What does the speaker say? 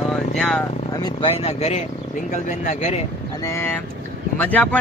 જ્યાં અમિતભાઈના ઘરે, રિંકલબેનના ઘરે, અને મજા પણ.